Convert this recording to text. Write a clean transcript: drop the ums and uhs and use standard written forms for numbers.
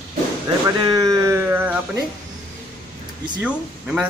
Daripada apa ni, ECU memang.